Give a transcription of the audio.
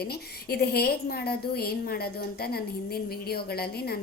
ಇದು ಹೇಗೆ ಮಾಡೋದು, ಏನು ಮಾಡೋದು ಅಂತ ನನ್ನ ಹಿಂದಿನ ವೀಡಿಯೋಗಳಲ್ಲಿ ನಾನು.